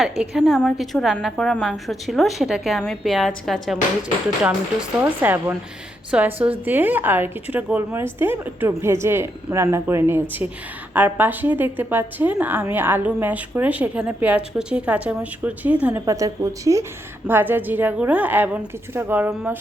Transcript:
আর এখানে আমার কিছু রান্না করা মাংস ছিল, সেটাকে আমি পেঁয়াজ, কাঁচামরিচ, একটু টমেটো সস এবং সয়া সস দিয়ে আর কিছুটা গোলমরিচ দিয়ে একটু ভেজে রান্না করে নিয়েছি। আর পাশেই দেখতে পাচ্ছেন আমি আলু ম্যাশ করে সেখানে পেঁয়াজ কুচি, কাঁচামরিচ কুচি, ধনেপাতা কুচি, ভাজা জিরা গুঁড়া এবং কিছুটা গরম মশলা।